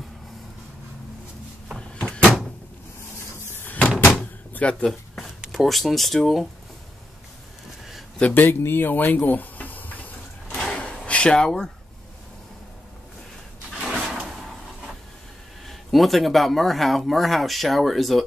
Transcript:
It's got the porcelain stool, the big neo angle shower. One thing about Merhow shower is a